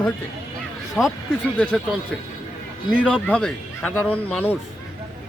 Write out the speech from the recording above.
হইতে সব কিছু দেশে চলছে নীরবভাবে। সাধারণ মানুষ।